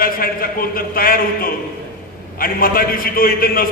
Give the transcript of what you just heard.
साईडचा कोण तर तयार होतो आणि मता दिवशी तो इथे नसतो.